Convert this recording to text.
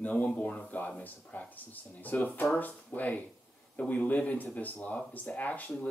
No one born of God makes a practice of sinning. So the first way that we live into this love is to actually live.